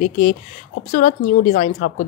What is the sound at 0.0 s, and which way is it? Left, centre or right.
A woman's voice, left.